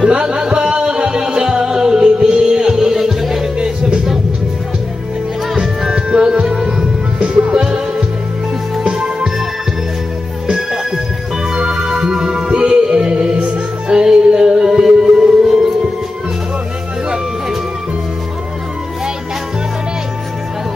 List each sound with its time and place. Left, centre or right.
0.1 s music: right
0.4 s a sound: right
0.7 s music: right; by 3.4 s centre
6.1 s music: right
8.8 s music: right
11.5 s music: right